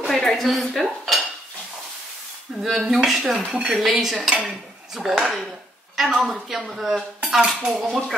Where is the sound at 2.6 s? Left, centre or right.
Centre.